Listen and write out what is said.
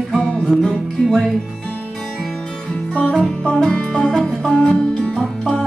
Call the Milky Way. Ba-da-ba-da-ba-da-ba-ba.